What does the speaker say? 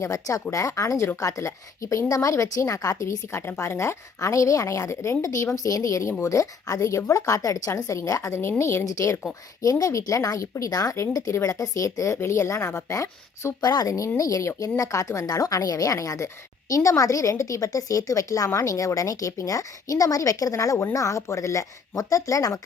வச்சா கூட அணைஞ்சிரும் காற்றுல. இப்போ இந்த மாதிரி வச்சு நான் காற்று வீசி காட்டுறேன் பாருங்க, அணையவே அணையாது. ரெண்டு தீபம் சேர்ந்து எரியும் போது அது எவ்வளோ காற்று அடித்தாலும் சரிங்க, அது நின்று எரிஞ்சிட்டே இருக்கும். எங்கள் வீட்டில் நான் இப்படி தான் ரெண்டு திருவிளக்கை சேர்த்து வெளியெல்லாம் நான் வைப்பேன். சூப்பராக அது நின்று எரியும். என்ன காற்று வந்தாலும் அணையவே அணையாது. இந்த மாதிரி ரெண்டு தீபத்தை சேர்த்து வைக்கலாமா நீங்கள் உடனே கேட்பீங்க. இந்த மாதிரி வைக்கிறதுனால ஒன்றும் ஆக போகிறதில்ல. மொத்தத்தில் நமக்கு.